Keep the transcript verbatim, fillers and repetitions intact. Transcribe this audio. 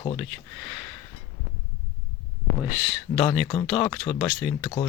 Ходить. Ось даний контакт, от бачите, він такого.